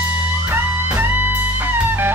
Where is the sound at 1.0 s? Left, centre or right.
Right.